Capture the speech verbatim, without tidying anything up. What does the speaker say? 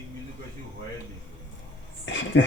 બીજું કશું હોય જ નહીં.